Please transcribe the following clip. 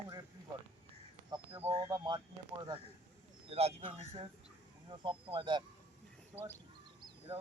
Referee করে। সবচেয়ে বড় কথা মাঠ নিয়ে পড়ে থাকে। এ রাজীবের মিসেস, উনিও সবসময় দেখ, বুঝতে পারছিস? এরা।